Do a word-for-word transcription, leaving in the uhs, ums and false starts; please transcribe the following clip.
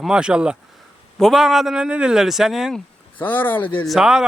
Maşallah. Babanın adına ne derler senin? Sağır Ali derler. Sağır.